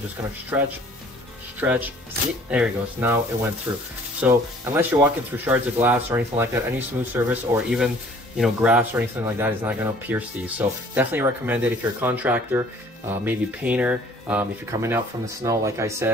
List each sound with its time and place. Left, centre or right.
0.5 s speech: centre
4.2 s speech: centre